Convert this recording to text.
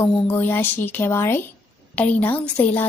ဝန်ကိုရရှိခဲ့ပါတယ်။အဲဒီနောက်10လ